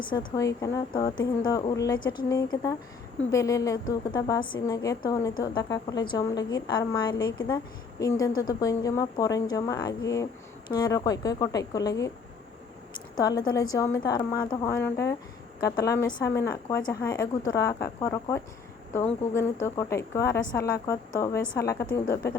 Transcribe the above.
ᱥᱟᱹᱛ ᱦᱩᱭ ᱠᱟᱱᱟ᱾ ᱛᱚ ᱛᱮᱦᱮᱧ ᱫᱚ ᱩᱞ ᱞᱮ ᱪᱟᱹᱴᱱᱤ ᱠᱟᱫᱟ, ᱵᱮᱞᱮ ᱞᱮ ᱩᱛᱩ ᱠᱟᱫᱟ, ᱵᱟᱥ ᱤᱱᱟᱹᱜᱮ᱾ ᱛᱚ ᱱᱤᱛᱚᱜ ᱫᱟᱠᱟ ᱠᱚᱞᱮ ᱡᱚᱢ ᱞᱟᱹᱜᱤᱫ᱾ ᱟᱨ ᱢᱟᱭ ᱞᱟᱹᱭ ᱠᱮᱫᱟ, ᱤᱧ ᱫᱚ ᱱᱤᱛᱚᱜ ᱫᱚ ᱵᱟᱹᱧ ᱡᱚᱢᱟ, ᱯᱚᱨᱮᱧ ᱡᱚᱢᱟ, ᱟᱜᱮ ᱨᱚᱠᱚᱡ ᱠᱚᱭ ᱠᱚᱴᱮᱡ ᱠᱚ ᱞᱟᱹᱜᱤᱫ᱾ ᱛᱚ ᱟᱞᱮ ᱫᱚᱞᱮ ᱡᱚᱢ ᱮᱫᱟ᱾ ᱟᱨ ᱢᱟ ᱫᱚ ᱦᱚᱸᱜᱼᱚᱭ ᱱᱚᱰᱮ ᱠᱟᱛᱞᱟ ᱢᱮᱥᱟ ᱢᱮᱱᱟᱜ ᱠᱚᱣᱟ, ᱡᱟᱦᱟᱸᱭ ᱟᱹᱜᱩ ᱛᱚᱨᱟ ᱟᱠᱟᱫ ᱠᱚᱣᱟ ᱨᱚᱠᱚᱡ, ᱛᱚ ᱩᱱᱠᱩ ᱜᱮ ᱱᱤᱛᱚᱜ ᱠᱚᱴᱮᱡ ᱠᱚᱣᱟ ᱟᱨ ᱥᱟᱞᱟ ᱠᱚᱣᱟ᱾ ᱛᱚᱵᱮ ᱥᱟᱞᱟ ᱠᱟᱛᱮᱧ ᱩᱫᱩᱜ ᱟᱯᱮ ᱠᱟᱱᱟ᱾